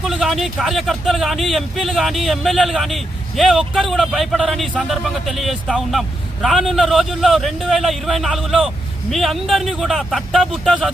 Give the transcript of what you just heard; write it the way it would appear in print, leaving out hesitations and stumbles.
కానీ కార్యకర్తలు కానీ ఎంపీలు కానీ ఎమ్మెల్యేలు కానీ ఏ ఒక్కరు కూడా భయపడరని ఈ సందర్భంగా తెలియజేస్తా ఉన్నాం. రానున్న రోజుల్లో 2024లో మీ అందరినీ కూడా తట్టబుట్ట.